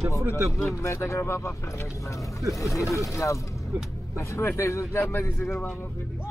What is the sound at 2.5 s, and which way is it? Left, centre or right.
A man's voice, left.